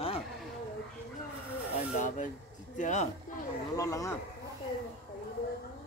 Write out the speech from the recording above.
Anh đã về chỉ tiền lo lắng nè.